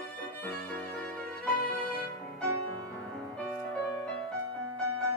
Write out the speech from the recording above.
(no speech)